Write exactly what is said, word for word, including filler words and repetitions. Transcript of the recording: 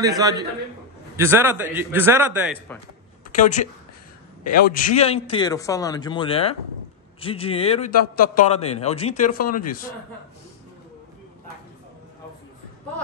Analisar de, de zero a dez, de, de zero a dez, pai. Porque é o dia, é o dia inteiro falando de mulher, de dinheiro e da, da tora dele. É o dia inteiro falando disso.